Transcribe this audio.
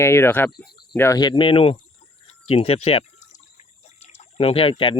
อยู่ดอกครับ เดี๋ยวเฮ็ดเมนู กินแซ่บๆ น้องแพรวจัด